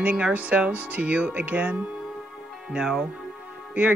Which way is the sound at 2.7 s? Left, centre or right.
Centre.